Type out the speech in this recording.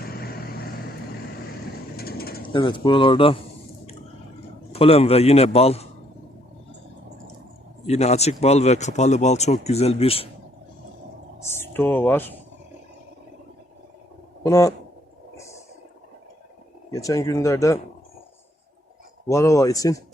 Evet, buralarda polen ve yine bal. Yine açık bal ve kapalı bal, çok güzel bir stoğu var. Buna geçen günlerde Varroa için.